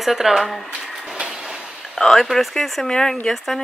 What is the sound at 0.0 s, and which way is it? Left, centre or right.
Speech, centre.